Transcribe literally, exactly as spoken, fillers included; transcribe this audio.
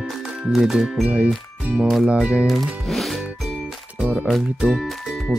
ये देखो भाई मॉल आ गए हम। और अभी तो।